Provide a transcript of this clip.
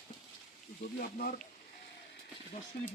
যদি আপনার 10 কেজি।